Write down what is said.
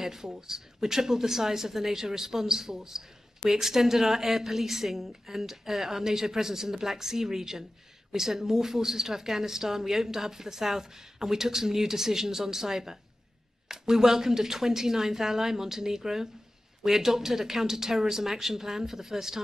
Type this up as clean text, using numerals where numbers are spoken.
Force. We tripled the size of the NATO response force. We extended our air policing and our NATO presence in the Black Sea region. We sent more forces to Afghanistan. We opened a hub for the south, and we took some new decisions on cyber. We welcomed a 29th ally, Montenegro. We adopted a counter-terrorism action plan for the first time.